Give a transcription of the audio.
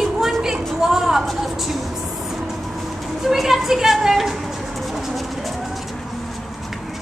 One big blob of tubes. So we got together.